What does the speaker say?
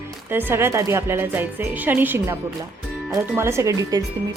तर सगळ्यात आधी आपल्याला जायचं आहे शनी शिंगणापूरला. आता तुम्हाला सगळे डिटेल्स तुम्ही.